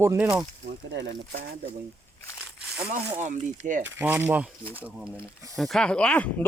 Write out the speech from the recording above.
คนนี่เนาะ โอ้ยก็ได้แล้วนะป้าเดี๋ยวมึงเอามาหอมดีแท้ หอมบ่ อยู่ก็หอมเลยนะ ข้าว้า